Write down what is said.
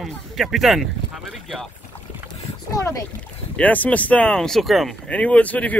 Capitan. Small or big? Yes, Mr. Sukram. Any words for the